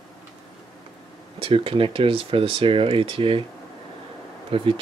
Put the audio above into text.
Two connectors for the serial ATA. But if you